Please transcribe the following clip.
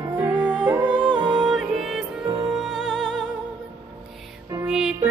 All his love. We